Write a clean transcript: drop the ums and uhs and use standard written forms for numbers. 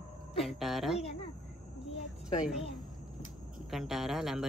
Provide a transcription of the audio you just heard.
कंटारा। सही है। कंटारा।